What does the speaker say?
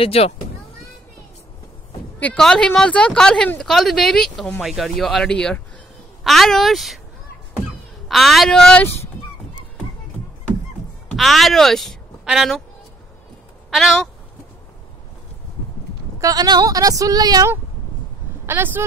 Joe. Okay, call him also. Call him. Call the baby. Oh my God, you're already here. Arush. Arush. Arush. Ananu. Anao. Anao. Ana sulla yao. Ana.